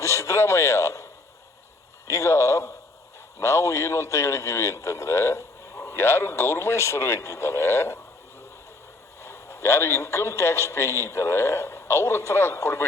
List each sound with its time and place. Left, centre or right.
0.0 s a man's voice: left
2.0 s a man's voice: left
9.2 s a man's voice: left